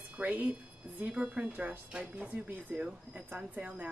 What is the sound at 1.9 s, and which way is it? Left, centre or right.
A woman's voice, centre.